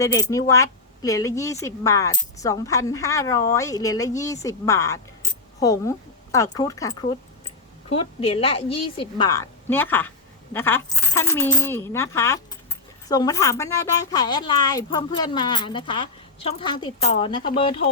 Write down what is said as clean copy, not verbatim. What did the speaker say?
สด็จนิวัตรเหรียญละ20 บาท 2,500เหรียญละ20 บาท หงส์ครุฑค่ะครุฑ ครุฑเหรียญละ20 บาทเนี่ยค่ะนะคะ ท่านมีนะคะ ส่งมาถามป้านาได้ค่ะ add ไลน์เพิ่มเพื่อนมานะคะ ช่องทางติดต่อนะคะ เบอร์โทร